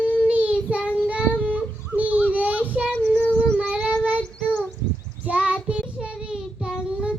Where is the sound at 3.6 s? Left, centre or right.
Right.